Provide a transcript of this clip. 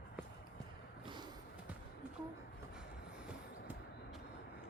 그리고.